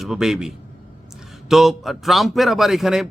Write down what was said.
Baby. তো ট্রাম্পের আবার এখানে